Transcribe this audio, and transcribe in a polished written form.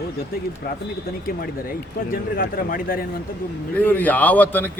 ಜೊತೆಗೆ ಪ್ರಾಥಮಿಕ ತನಿಖೆ ಮಾಡಿದ್ದಾರೆ, 20 ಜನರಿಗೆ ಆ ಥರ ಮಾಡಿದ್ದಾರೆ ಅನ್ನುವಂಥದ್ದು. ಇವರು ಯಾವ ತನಿಖೆ?